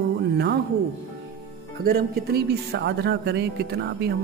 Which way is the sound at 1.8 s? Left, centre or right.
Right.